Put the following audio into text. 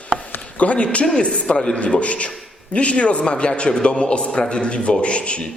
Kochani, czym jest sprawiedliwość? Jeśli rozmawiacie w domu o sprawiedliwości,